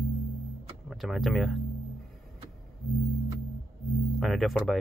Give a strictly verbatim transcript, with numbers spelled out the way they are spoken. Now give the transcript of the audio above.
Macam-macam ya. Mana dia four by.